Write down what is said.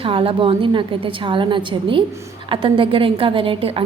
చాలా బాగుంది, నాకైతే చాలా నచ్చింది. అతని దగ్గర ఇంకా వెరైటీ.